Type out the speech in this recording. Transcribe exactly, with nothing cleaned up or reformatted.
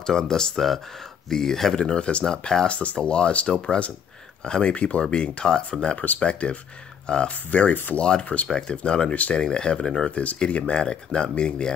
On, thus the, the heaven and earth has not passed, thus the law is still present. Uh, how many people are being taught from that perspective, uh, very flawed perspective, not understanding that heaven and earth is idiomatic, not meaning the